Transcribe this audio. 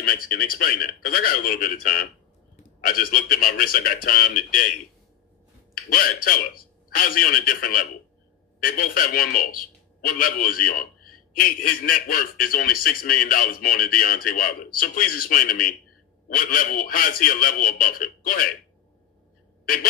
Mexican? Explain that, because I got a little bit of time. I just looked at my wrist. I got time today. Go ahead, tell us. How's he on a different level? They both have one loss. What level is he on? His net worth is only $6 million more than Deontay Wilder. So please explain to me what level, how is he a level above him? Go ahead. They